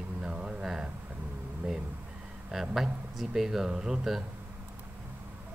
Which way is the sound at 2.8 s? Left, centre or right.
Centre.